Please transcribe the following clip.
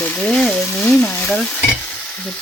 இனி நாங்கள் இது.